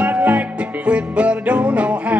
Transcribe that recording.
I'd like to quit, but I don't know how.